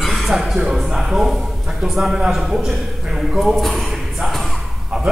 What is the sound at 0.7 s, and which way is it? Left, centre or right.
A man's voice, centre.